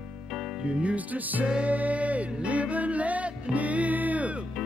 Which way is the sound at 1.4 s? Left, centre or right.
Right.